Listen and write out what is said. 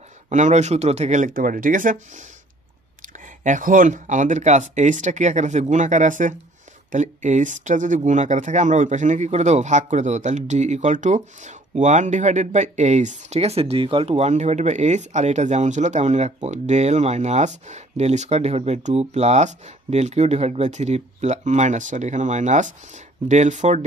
মানে আমরা ওই সূত্র থেকে লিখতে পারি, ঠিক আছে? এখন আমাদের কাজ, এইচটা কি আকার আছে? গুণ আকারে আছে। তাহলে এইচটা যদি গুণ আকারে থাকে, আমরা ওই পাশে নিয়ে কী করে দেবো? ভাগ করে দেবো। তাহলে D equal to one divided by H, ঠিক আছে? D equal to one divided by H, আর এটা যেমন ছিল তেমনই রাখবো, del minus del square divide by two plus del cube divide by three minus, sorry, এখানে minus del four.